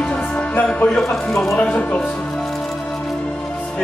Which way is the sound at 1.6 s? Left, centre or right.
Left.